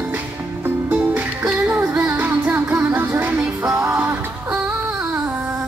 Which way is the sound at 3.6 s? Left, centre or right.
Right.